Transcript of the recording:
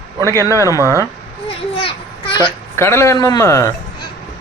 உனக்கு என்ன வேணுமா? கடலை வேணுமாம்மா?